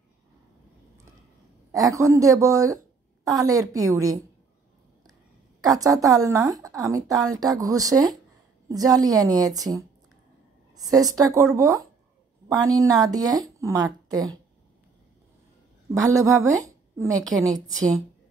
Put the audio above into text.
এখন দেব তালের পিউরি। কাঁচা তাল না, আমি তালটা ঘষে জ্বালিয়ে নিয়েছি। চেষ্টা করব পানি না দিয়ে মাখতে। ভালোভাবে মেখে নিচ্ছি।